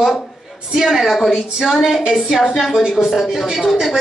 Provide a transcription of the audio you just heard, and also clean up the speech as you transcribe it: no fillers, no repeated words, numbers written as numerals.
Sia nella coalizione e sia al fianco di Costantino, perché tutte